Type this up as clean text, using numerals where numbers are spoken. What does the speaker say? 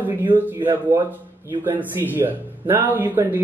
Videos you have watched, you can see here. Now you can delete.